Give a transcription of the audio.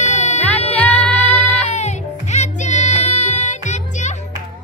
नाचो। नाचो नाचो।